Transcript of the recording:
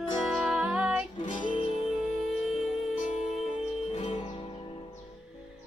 Like me.